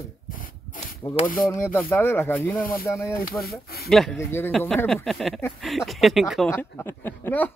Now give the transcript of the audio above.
Porque vos te dormís esta tarde, las gallinas no están ahí dispersas. Claro. Que quieren comer, pues. Quieren comer. No.